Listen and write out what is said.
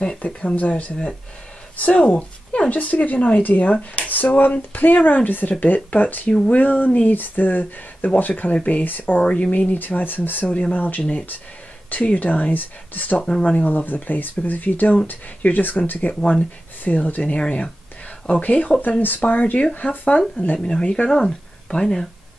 That comes out of it. So yeah, just to give you an idea, so play around with it a bit, but you will need the watercolour base, or you may need to add some sodium alginate to your dyes to stop them running all over the place, because if you don't, you're just going to get one filled in area. Okay, hope that inspired you. Have fun and let me know how you got on. Bye now.